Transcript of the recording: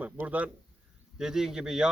Buradan dediğin gibi yağ.